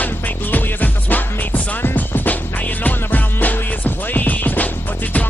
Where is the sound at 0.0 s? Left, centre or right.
Left.